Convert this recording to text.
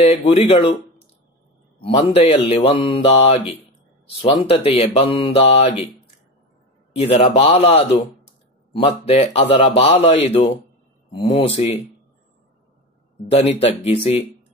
ಗುರಿಗಳು ಮಂದೆಯಲ್ಲಿ ಒಂದಾಗಿ ಸ್ವಂತತೆಯೇ ಬಂದಾಗಿ, ಇದರ ಬಾಲ ಅದು ಮತ್ತೆ ಅದರ ಬಾಲ ಇದು, ಮೂಸಿ ದನಿ ತಗ್ಗಿಸಿ.